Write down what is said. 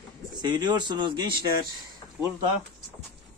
Seviliyorsunuz gençler. Burada.